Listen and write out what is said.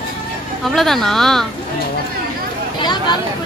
அவ்வளோதானா?